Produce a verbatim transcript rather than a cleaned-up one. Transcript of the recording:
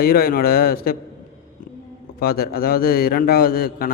ஹீரோயினோட step father, அதாவது இரண்டாவது கண.